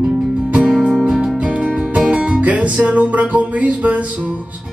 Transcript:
Que se alumbra con mis besos.